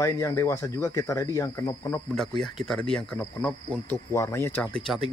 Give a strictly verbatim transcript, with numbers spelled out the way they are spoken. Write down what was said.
Lain yang dewasa juga kita ready yang kenop-kenop bundaku ya. Kita ready yang kenop-kenop untuk warnanya cantik-cantik.